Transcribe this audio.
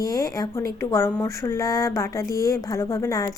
এখন একটু গরম মশলা বাটা দিয়ে ভালোভাবে নাড়াচাড়া।